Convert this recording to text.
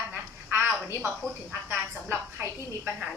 นะวันนี้มาพูดถึงอาการสำหรับใครที่มีปัญหา